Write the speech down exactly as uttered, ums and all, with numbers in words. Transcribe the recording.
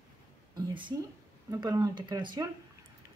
Y así, no ponemos decoración.